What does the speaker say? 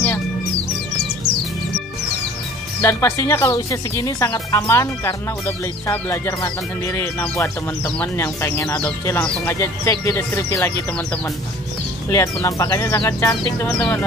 Dan pastinya kalau usia segini sangat aman karena udah bisa belajar makan sendiri. Nah, buat teman-teman yang pengen adopsi langsung aja cek di deskripsi lagi teman-teman. Lihat penampakannya sangat cantik teman-teman.